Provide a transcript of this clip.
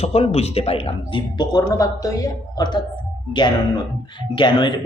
সকল বুঝিতে পারিলাম। দিব্যকর্ণ বাক্য হইয়া অর্থাৎ জ্ঞানের।